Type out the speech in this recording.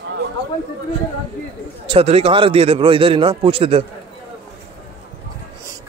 छतरी कहाँ रख दिए थे ब्रो? इधर ही ना, पूछ लेते।